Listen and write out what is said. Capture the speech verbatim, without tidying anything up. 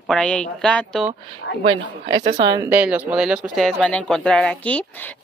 Por ahí hay gato. Bueno, estos son de los modelos que ustedes van a encontrar aquí.